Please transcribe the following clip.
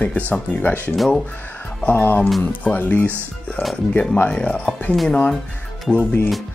Think it's something you guys should know, or at least get my opinion on, will be.